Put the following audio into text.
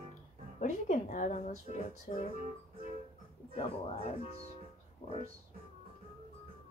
What if you get an ad on this video too? Double ads, of course.